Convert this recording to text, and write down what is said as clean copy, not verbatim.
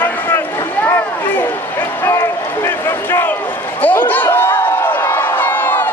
Indeed.